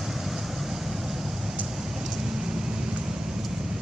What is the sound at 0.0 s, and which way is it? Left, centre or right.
Vehicle, centre.